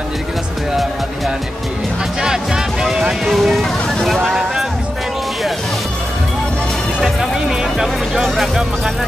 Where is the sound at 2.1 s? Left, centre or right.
Centre.